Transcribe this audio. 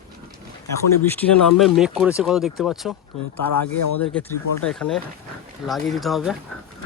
এখন এই বৃষ্টিটা নামবে, মেঘ করেছে কত দেখতে পাচ্ছ। তো তার আগে আমাদেরকে ত্রিপলটা এখানে লাগিয়ে দিতে হবে।